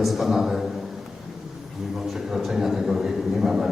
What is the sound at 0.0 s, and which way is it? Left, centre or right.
Speech, centre.